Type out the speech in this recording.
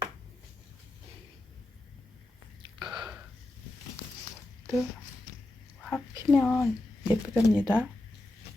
또 확 피면 예쁘답니다.